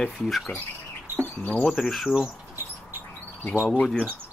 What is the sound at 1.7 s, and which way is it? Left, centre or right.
Speech, centre.